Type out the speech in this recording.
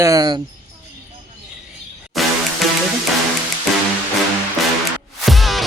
Yan.